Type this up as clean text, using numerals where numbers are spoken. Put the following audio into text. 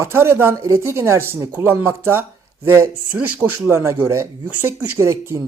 Bataryadan elektrik enerjisini kullanmakta ve sürüş koşullarına göre yüksek güç gerektiğinde.